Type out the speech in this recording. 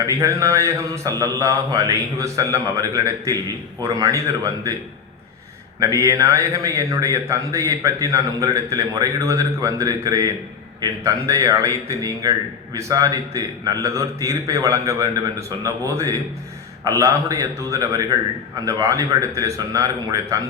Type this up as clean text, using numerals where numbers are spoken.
நபிகள் நாயகம் ஸல்லல்லாஹு அலைஹி வஸல்லம் அவர்களிடத்தில் ஒரு மனிதர் வந்து, நபியே நாயகமே, என்னுடைய தந்தையை பற்றி நான் உங்களிடத்தில் முறையிடுவதற்கு வந்திருக்கிறேன். என் தந்தையை அழைத்து நீங்கள் விசாரித்து நல்லதோர் தீர்ப்பை வழங்க வேண்டும் என்று சொன்னபோது அல்லாஹுடைய தூதர் அவர்கள் அந்த வாலிபரிடத்திலே சொன்னார், உங்களுடைய தந்தை